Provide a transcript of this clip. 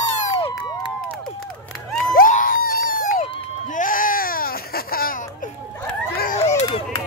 Yeah! Dude!